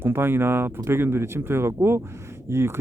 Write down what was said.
곰팡이나 부패균들이 침투해 갖고 이